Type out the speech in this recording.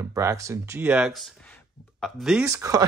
Braixen GX. These